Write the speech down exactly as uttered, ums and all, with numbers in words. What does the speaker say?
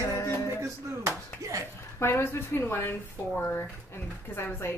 And I didn't make us lose. Yeah. Mine was between one and four, and cuz I was like.